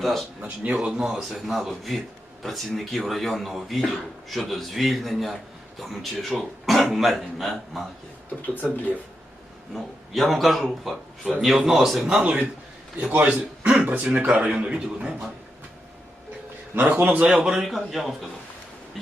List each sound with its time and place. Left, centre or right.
0.0 s a man's voice: centre
0.4 s a man's voice: right
0.8 s a man's voice: centre
8.4 s speech: left
9.7 s a man's voice: centre
12.2 s a man's voice: right
13.1 s a man's voice: right
14.0 s a man's voice: right
16.7 s a man's voice: right
17.3 s a man's voice: centre